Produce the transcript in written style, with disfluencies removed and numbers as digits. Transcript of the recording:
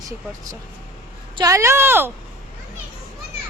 করছো। চলো।